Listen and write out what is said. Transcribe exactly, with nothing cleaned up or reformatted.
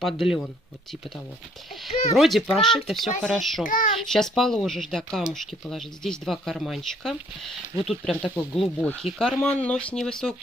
Под лен, вот типа того. Вроде прошито все хорошо. Сейчас положишь, да, камушки положить. Здесь два карманчика. Вот тут прям такой глубокий карман, но с невысокий.